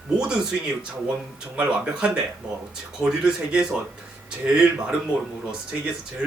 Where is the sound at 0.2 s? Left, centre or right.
Centre.